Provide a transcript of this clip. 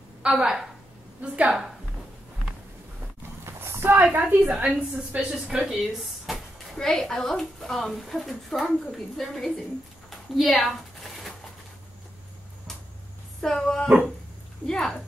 All right, let's go. So I got these unsuspicious cookies. Great, I love Pepperidge Farm cookies. They're amazing. Yeah. So, yeah.